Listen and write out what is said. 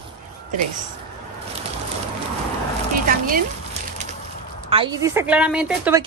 3. Y también ahí dice claramente, tuve que